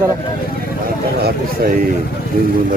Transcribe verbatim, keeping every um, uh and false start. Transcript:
दाताला हा कसं आहे, दोन दोन.